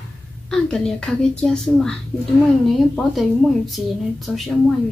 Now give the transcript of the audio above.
À, cái liệt khá cái chia xí mà, yêu tôi mua này bỏ tiền yêu mua yêu gì này, cho xe mua yêu.